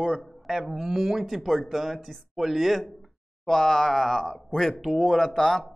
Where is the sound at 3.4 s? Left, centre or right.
Centre.